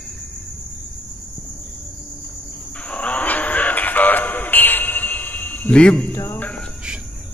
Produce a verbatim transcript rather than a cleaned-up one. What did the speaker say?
Leave. Daw.